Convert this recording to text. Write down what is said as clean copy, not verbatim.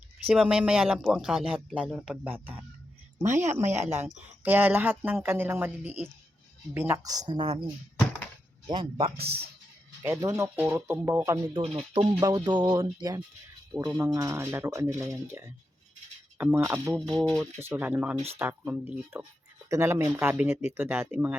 Kasi mamaya-maya lang po ang kalat, lalo na pagbata. Maya-maya lang. Kaya lahat ng kanilang maliliit, binax na namin. Yan, box. Kaya doon, no, puro tumbaw kami doon. No. Tumbaw doon. Yan. Puro mga laruan nila yan dyan. Ang mga abubot, kasi wala naman kami stock room dito. Ito na lang may cabinet dito dati. Mga